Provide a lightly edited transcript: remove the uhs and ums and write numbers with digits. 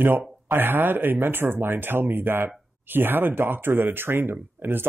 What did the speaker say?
You know, I had a mentor of mine tell me that he had a doctor that had trained him, and his